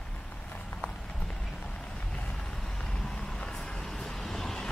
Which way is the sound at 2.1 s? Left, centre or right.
Left.